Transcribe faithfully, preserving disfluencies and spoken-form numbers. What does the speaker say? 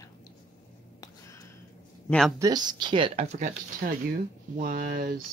Now this kit, I forgot to tell you, was